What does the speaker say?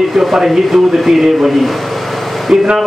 के ऊपर ही दूध पी रहे वही। इतना।